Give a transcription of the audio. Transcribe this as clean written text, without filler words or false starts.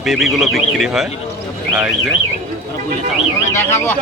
বেবিগুলো বিক্রি হয়। এই যে।